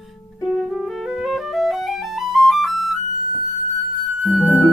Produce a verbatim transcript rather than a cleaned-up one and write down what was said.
(no speech)